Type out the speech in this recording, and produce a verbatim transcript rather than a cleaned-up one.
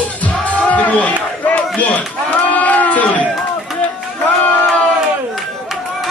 One, one, two.